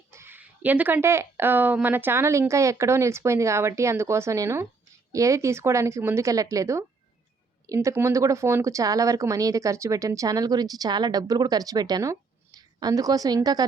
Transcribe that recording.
ఎందుకంటే మన ఛానల్ ఇంకా ఎక్కడో నిలిచిపోయింది కాబట్టి అందుకోసం నేను ఏది తీసుకోవడానికి ముందుకెళ్ళట్లేదు. ఇంతకు ముందు కూడా ఫోన్కు చాలా వరకు మనీ అయితే ఖర్చు పెట్టాను. ఛానల్ గురించి చాలా డబ్బులు కూడా ఖర్చు పెట్టాను. అందుకోసం ఇంకా.